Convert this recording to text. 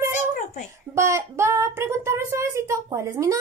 Sí, profe. Va a preguntarme suavecito cuál es mi nombre.